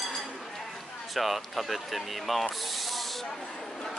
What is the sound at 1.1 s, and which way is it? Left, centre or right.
Speech, centre.